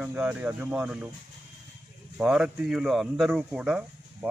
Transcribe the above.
గారి అభిమానులు, భారతీయులు అందరూ కూడా.